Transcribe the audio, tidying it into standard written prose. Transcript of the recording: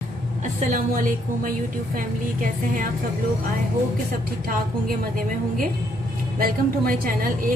अस्सलामुअलैकुम my YouTube family, कैसे हैं आप सब लोग? I hope कि सब ठीक ठाक होंगे, मज़े में होंगे। Welcome to my channel. एक।